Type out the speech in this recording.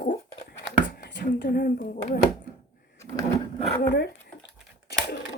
장전하는 방법은 이거를 쭉.